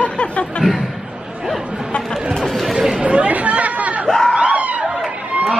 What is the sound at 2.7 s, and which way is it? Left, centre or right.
Chatter, centre.